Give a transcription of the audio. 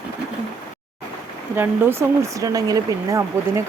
2 ദിവസം കുടിച്ചിട്ടുണ്ടെങ്കിൽ പിന്നെ അപ്പോത്തിന്.